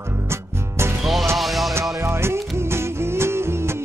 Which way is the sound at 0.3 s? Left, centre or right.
Right.